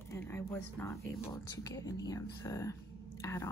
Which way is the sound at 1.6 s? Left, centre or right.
Centre.